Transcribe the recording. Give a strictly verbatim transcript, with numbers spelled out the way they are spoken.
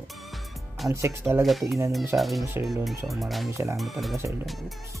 Ansex talaga to inano sa akin ni Sir Lon. So maraming salamat talaga, Sir Lon. Oops.